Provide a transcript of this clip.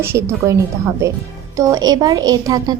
সিদ্ধ করে নিতে হবে। তো এবার এর ঢাকনা।